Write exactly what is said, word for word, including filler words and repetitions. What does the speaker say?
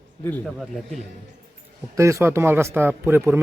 दिली. त्या बदल्यात दिलेलं. मग तरी सुद्धा तुम्हाला रस्ता पुरेपूर.